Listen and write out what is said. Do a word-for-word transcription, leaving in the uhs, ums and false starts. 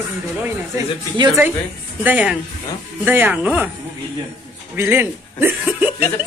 यो चाहिँ दयाङ दयाङ हो, भिलेन।